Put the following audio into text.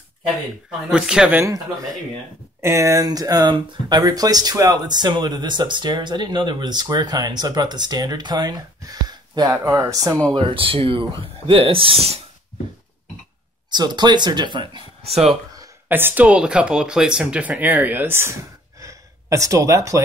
Kevin. Hi, with Kevin. I've not met him yet. And I replaced two outlets similar to this upstairs. I didn't know there were the square kind, so I brought the standard kind that are similar to this. So the plates are different. So I stole a couple of plates from different areas. I stole that plate.